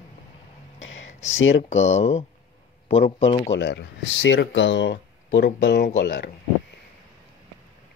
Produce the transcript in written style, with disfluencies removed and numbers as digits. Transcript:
Circle, purple color. Circle, purple color.